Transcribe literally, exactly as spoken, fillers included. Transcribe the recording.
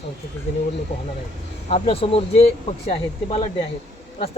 संस्थेची निवडणूक होणार आहे. आपल्यासमोर जे पक्ष आहेत ते बलाढ्य आहेत. प्रस्ताव.